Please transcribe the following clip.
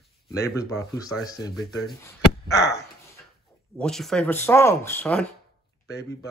Neighbors by Pooh Shiesty and Big 30. Ah! What's your favorite song, son? Baby by